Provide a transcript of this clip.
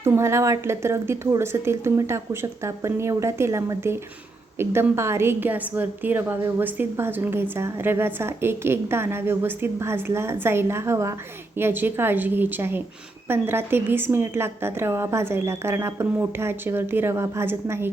तुम्हाला वाटलं तर अगदी थोडंसं तेल तुम्ही टाकू शकता, पण एवढ्या तेलामध्ये एकदम बारीक गॅसवरती रवा व्यवस्थित भाजून घ्यायचा. रव्याचा एक एक दाणा व्यवस्थित भाजला जायला हवा याची काळजी घ्यायची आहे. 15 ते 20 मिनिट लागतात रवा भाजायला, कारण आपण मोठ्या आचेवरती रवा भाजत नाही.